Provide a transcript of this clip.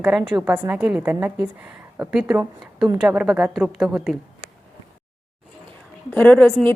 शंकरांची उपासना केली तर नक्कीच पितृ तुमच्यावर बघा तृप्त होतील. दररोज.